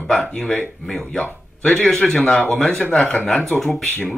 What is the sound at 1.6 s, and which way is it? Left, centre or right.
A man's voice, centre.